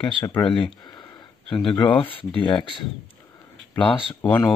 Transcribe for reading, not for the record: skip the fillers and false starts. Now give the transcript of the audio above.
Okay, separately. So integral of dx plus 1.